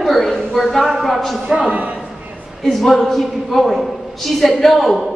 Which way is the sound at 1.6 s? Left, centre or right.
Right.